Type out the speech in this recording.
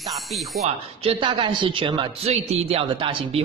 大壁画，这大概是全马最低调的大型壁。